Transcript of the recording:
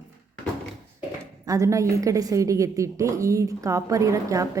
ಅದನ್ನು ಈ ಕಡೆ ಸೈಡಿಗೆ ಎತ್ತಿಟ್ಟು ಈ ಕಾಪರ್ ಇರೋ ಕ್ಯಾಪ್.